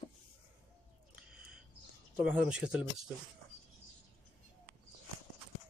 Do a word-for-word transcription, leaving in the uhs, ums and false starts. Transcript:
طبعا هذا مشكلة البستم.